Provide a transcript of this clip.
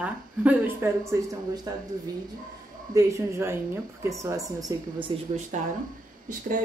Eu espero que vocês tenham gostado do vídeo. Deixe um joinha, porque só assim eu sei que vocês gostaram. Escreve.